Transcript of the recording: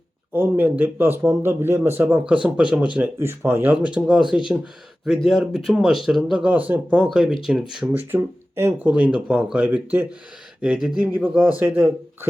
olmayan deplasmanda bile mesela ben Kasımpaşa maçına 3 puan yazmıştım Galatasaray için ve diğer bütün maçlarında Galatasaray'ın puan kaybedeceğini düşünmüştüm. En kolayında puan kaybetti. Dediğim gibi Galatasaray'da